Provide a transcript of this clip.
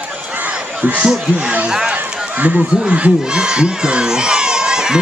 The short gain, number 44, Nick Greco.